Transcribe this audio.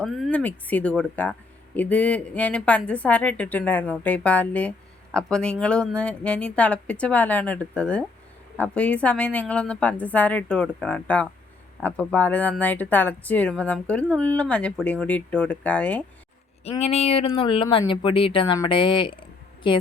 ഒന്ന് മിക്സ് ചെയ്ത് കൊടുക്കുക. ഇത് ഞാൻ പഞ്ചസാര ഇട്ടിട്ടുണ്ടായിരുന്നു കേട്ടോ ഈ പാലിൽ. അപ്പോൾ നിങ്ങളൊന്ന്, ഞാൻ ഈ തിളപ്പിച്ച പാലാണ് എടുത്തത്. അപ്പോൾ ഈ സമയം നിങ്ങളൊന്ന് പഞ്ചസാര ഇട്ട് കൊടുക്കണം കേട്ടോ. അപ്പോൾ പാല് നന്നായിട്ട് തിളച്ച് വരുമ്പോൾ നമുക്കൊരു നുള്ളു മഞ്ഞൾപ്പൊടിയും കൂടി ഇട്ട് കൊടുക്കാവേ. ഇങ്ങനെ ഈ ഒരു നുള്ളു മഞ്ഞൾപ്പൊടി ഇട്ടാൽ നമ്മുടെ